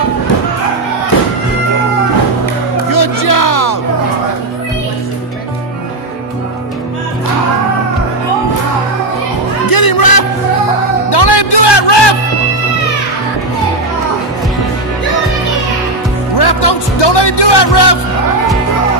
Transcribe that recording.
Good job. Get him, ref. Don't let him do that, ref. Ref, don't let him do that, ref.